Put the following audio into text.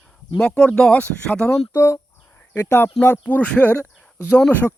মকরধ্বজ সাধারণত এটা আপনার পুরুষের যৌনশক্তি।